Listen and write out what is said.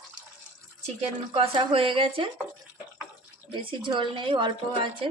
Chicken কষা হয়ে গেছে, বেশি ঝোল নেই, অল্প আছে।